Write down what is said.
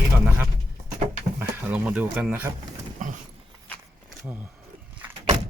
นี้ก่อนนะครับ มาลงมาดูกันนะครับ